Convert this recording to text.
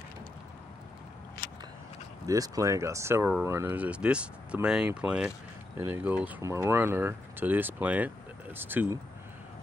This plant got several runners. Is this the main plant, and it goes from a runner to this plant. That's two.